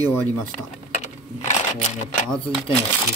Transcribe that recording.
終わりました。こうね、パーツ自体がす